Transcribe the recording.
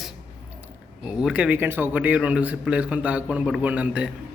ఊరికే వీకెండ్స్ ఒకటి రెండు సిప్పులు వేసుకొని తాగుకొని పడుకోండి అంతే.